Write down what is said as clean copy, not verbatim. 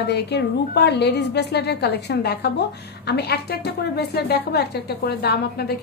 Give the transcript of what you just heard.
আপনাদেরকে রূপার ladies ব্রেসলেটের collection দেখাবো। আমি একটা একটা করে ব্রেসলেট দেখাবো, একটা একটা করে দাম আপনাদেরকে।